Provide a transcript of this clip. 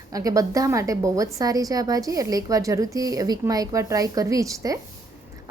કારણ કે બધા માટે બહુ જ સારી છે આ ભાજી, એટલે એકવાર જરૂરથી વીકમાં એકવાર ટ્રાય કરવી જ તે.